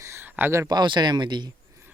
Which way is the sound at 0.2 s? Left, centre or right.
Right.